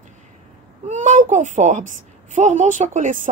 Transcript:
Malcolm Forbes formou sua coleção.